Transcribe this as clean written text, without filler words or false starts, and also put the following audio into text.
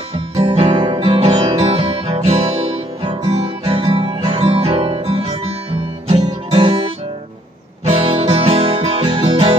(no speech)